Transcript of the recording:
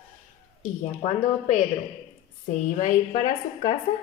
Y ya cuando Pedro se iba a ir para su casa,